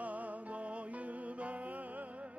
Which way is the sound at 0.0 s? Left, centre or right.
Right.